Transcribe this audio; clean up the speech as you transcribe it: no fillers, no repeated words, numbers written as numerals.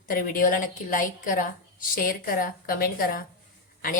तर व्हिडिओला नक्की लाईक करा, शेअर करा, कमेंट करा. आणि